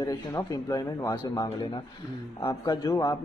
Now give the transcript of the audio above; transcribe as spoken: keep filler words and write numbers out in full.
Of employment वहाँ से मांग लेना। आपका जो आप।